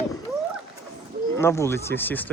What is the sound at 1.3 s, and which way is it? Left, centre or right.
Speech, centre.